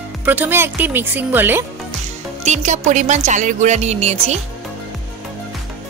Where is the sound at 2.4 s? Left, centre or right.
Centre.